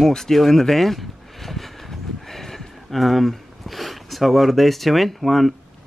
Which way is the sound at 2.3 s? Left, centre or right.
Centre.